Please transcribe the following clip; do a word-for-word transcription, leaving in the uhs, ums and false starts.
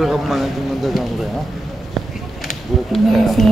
오래간만에 듣는다, 저 노래. 어? 노래 좋다. 안녕하세요.